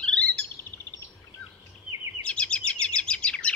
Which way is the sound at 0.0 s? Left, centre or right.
Centre.